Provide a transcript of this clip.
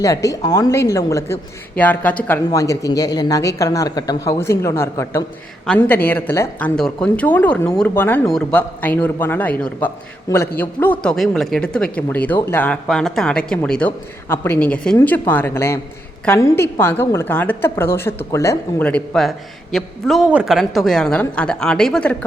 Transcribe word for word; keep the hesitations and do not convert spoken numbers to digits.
இல்லாட்டி ஆன்லைனில் உங்களுக்கு யாருக்காச்சும் கடன் வாங்கியிருக்கீங்க, இல்லை நகை கடனாக இருக்கட்டும், ஹவுசிங் லோனாக இருக்கட்டும், அந்த நேரத்தில் அந்த ஒரு கொஞ்சோண்டு ஒரு நூறுரூபானாலும் நூறுரூபா, ஐநூறுரூபானாலும் ஐநூறுரூபா, உங்களுக்கு எவ்வளோ தொகை உங்களுக்கு எடுத்து வைக்க முடியுதோ, இல்லை பணத்தை அடைக்க முடியுதோ, அப்படி நீங்கள் செஞ்சு பாருங்களேன். கண்டிப்பாக உங்களுக்கு அடுத்த பிரதோஷத்துக்குள்ளே உங்களுடைய இப்போ எவ்வளோ ஒரு கடன் தொகையாக இருந்தாலும் அதை அடைவதற்கு.